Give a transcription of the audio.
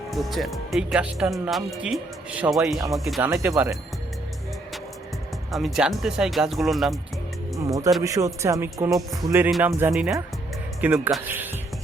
বুঝছেন? এই গাছটার নাম কি সবাই আমাকে জানাইতে পারেন। আমি জানতে চাই গাছগুলোর নাম কি। মজার বিষয় হচ্ছে আমি কোনো ফুলেরই নাম জানি না, কিন্তু গাছ।